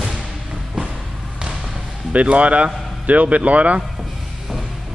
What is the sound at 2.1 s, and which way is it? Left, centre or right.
A man's voice, right.